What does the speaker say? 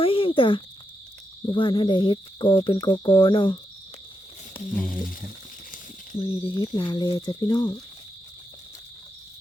ยแห้งจ้ะ เมื่อวานเฮาได้เฮ็ดกอเป็นกอกอเนาะ แม่นครับ มื้อนี้ได้เฮ็ดนาแลจ้ะพี่น้อง